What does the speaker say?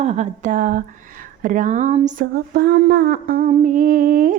હતા. રામ સભામાં અમે.